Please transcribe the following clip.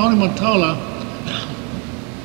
Tony Mottola.